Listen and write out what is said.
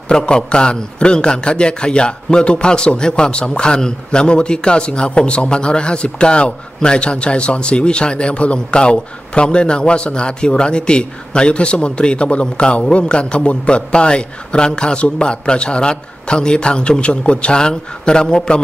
ประกอบการเรื่องการคัดแยกขยะเมื่อทุกภาคส่วนให้ความสำคัญและเมื่อวันที่ 9 สิงหาคม 2559 นายชาญชัยสอนศรีวิชัยในอำเภอหล่มเก่าพร้อมด้วยนางวาสนาธีรนิตินายกเทศมนตรีตำบลหล่มเก่าร่วมกันทำบุญเปิดป้ายร้านค้า0 บาทประชารัฐทั้งนี้ทางชุมชนกุดช้างได้รับงบประมาณ